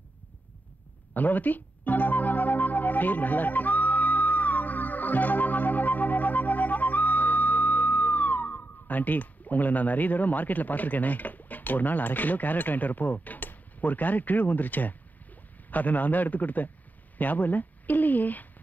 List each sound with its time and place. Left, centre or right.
1.1 s music: left
15.7 s speech: left